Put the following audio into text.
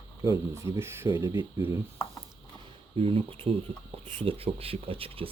Gördüğünüz gibi şöyle bir ürün. Ürünün kutusu da çok şık açıkçası.